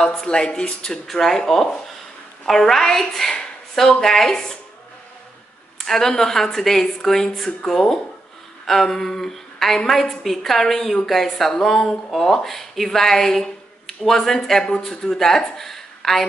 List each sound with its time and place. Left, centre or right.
0.3 s a woman's voice: centre
5.9 s a woman's voice: centre
8.6 s a sound: centre
9.8 s a woman's voice: centre